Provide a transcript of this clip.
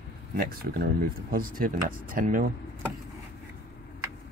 Next we're going to remove the positive, and that's 10 mil.